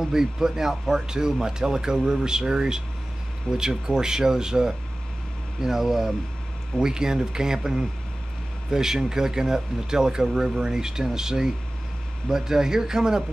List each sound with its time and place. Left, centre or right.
0.0 s speech: centre